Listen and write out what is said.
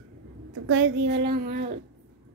तो गाइस ये वाला हमारा।